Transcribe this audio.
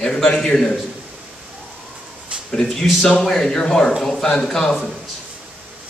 Everybody here knows it. But if you somewhere in your heart don't find the confidence